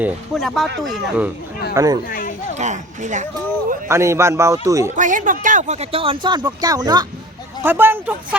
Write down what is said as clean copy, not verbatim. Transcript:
พุ่นน่ะเบ้าตุ้ยนะ อันนี้ ค่ะนี่แหละ อันนี้บ้านเบาตุ้ย ข่อยเห็นพวกเจ้าข่อยก็จะอ่อนซ่อนพวกเจ้าเนาะข่อยเบิ่งทุก